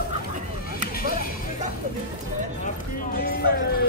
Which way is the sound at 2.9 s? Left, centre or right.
Left.